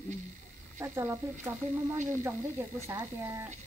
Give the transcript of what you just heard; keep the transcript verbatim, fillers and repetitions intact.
Ta cho là phim cho phim mò mò rong rong thế thì cô xã thì.